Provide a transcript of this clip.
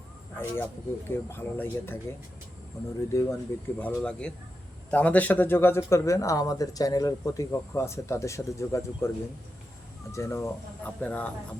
এই আপুকে ভালো লাগে থাকে, কোনো হৃদয়বান ব্যক্তি ভালো লাগে, তা আমাদের সাথে যোগাযোগ করবেন। আর আমাদের চ্যানেলের প্রতিপক্ষ আছে তাদের সাথে যোগাযোগ করবেন, যেন আপনারা।